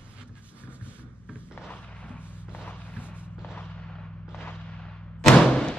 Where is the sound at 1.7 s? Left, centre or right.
Left.